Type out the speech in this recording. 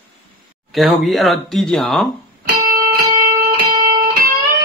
ကဲဟုတ်ပြီအဲ့တော့တီးကြအောင်။